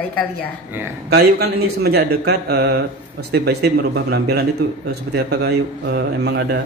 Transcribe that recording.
Kali ya. Kayu kan ini semenjak dekat step by step merubah penampilan itu seperti apa Kayu? Emang ada?